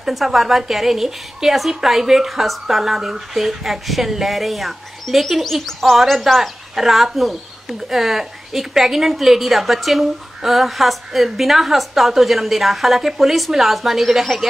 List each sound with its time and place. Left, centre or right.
0.0 s a woman's voice: centre